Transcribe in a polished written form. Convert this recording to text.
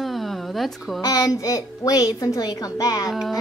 Oh, that's cool. And it waits until you come back.